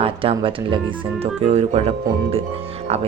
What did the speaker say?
മാറ്റാൻ പറ്റുന്നില്ല ഗൈസ്, എന്തൊക്കെയോ ഒരു കുഴപ്പമുണ്ട്. അപ്പോൾ.